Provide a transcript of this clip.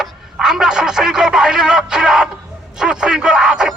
আমরা সুশৃঙ্খল বাহিনীর লোক ছিলাম, সুশৃঙ্খল আছি।